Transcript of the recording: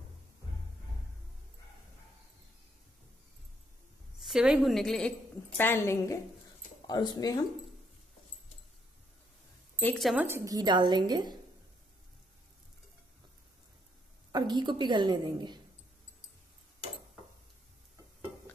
सेवई भूनने के लिए एक पैन लेंगे और उसमें हम 1 चम्मच घी डाल देंगे और घी को पिघलने देंगे।